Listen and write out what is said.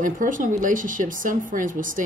In personal relationships, some friends will stay.